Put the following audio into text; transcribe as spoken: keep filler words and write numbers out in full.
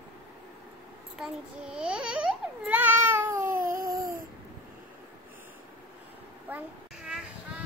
One.